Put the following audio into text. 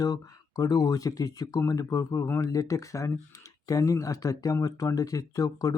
चव कडू होऊ शकते. चिकूमध्ये भरपूर प्रमाणात लेटेक्स आणि टॅनिन असतात, त्यामुळे तोंडाची चव कडू.